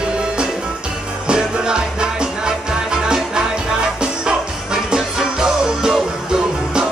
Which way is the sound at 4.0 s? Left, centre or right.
Centre.